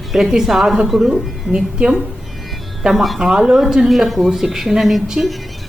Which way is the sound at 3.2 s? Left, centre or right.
Centre.